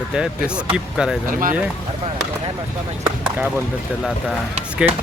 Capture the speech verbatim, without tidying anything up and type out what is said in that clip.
ते ते स्किप करायचं, म्हणजे काय बोलतात त्याला आता, स्केट.